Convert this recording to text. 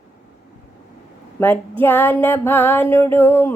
మధ్యాహ్న భానుడు.